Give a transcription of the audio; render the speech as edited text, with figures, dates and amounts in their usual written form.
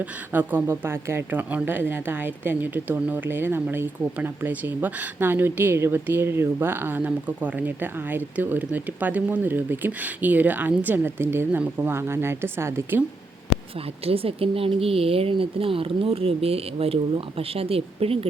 Combo പാക്കായിട്ട് ഉണ്ട്. ഇതിനകത്ത് 1590-ലേൽ നമ്മൾ ഈ കൂപ്പൺ അപ്ലൈ ചെയ്യുമ്പോൾ 477 രൂപ നമുക്ക് കുറഞ്ഞിട്ട് 1113 രൂപയ്ക്കും ഈ ഒരു അഞ്ചെണ്ണത്തിന്റേത് നമുക്ക് വാങ്ങാനായിട്ട് സാധിക്കും. ഫാക്ടറി സെക്കൻഡ് ആണെങ്കിൽ ഏഴെണ്ണത്തിന് 600 രൂപയേ വരുള്ളൂ. പക്ഷേ അത് എപ്പോഴും.